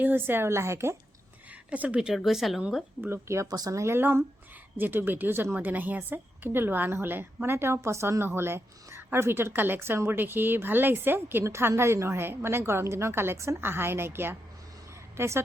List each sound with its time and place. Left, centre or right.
0.0 s a woman's voice: right
1.7 s speech: right
2.0 s speech: centre
3.0 s a woman's voice: right
3.9 s a woman's voice: right